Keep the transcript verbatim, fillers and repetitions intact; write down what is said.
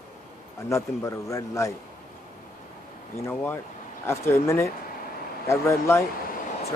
Are nothing but a red light. You know what? After a minute, that red light.